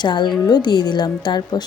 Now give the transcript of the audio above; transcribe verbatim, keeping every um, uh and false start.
চালগুলো দিয়ে দিলাম। তারপর।